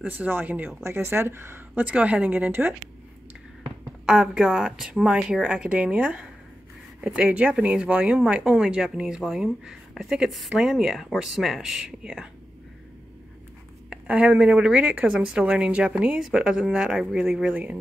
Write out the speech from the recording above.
This is all I can do. Like I said, let's go ahead and get into it. I've got My Hero Academia. It's a Japanese volume, my only Japanese volume. I think it's Slamya or Smash, yeah. I haven't been able to read it because I'm still learning Japanese, but other than that, I really, really